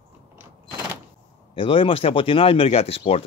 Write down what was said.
Εδώ είμαστε από την άλλη μεριά της πόρτας.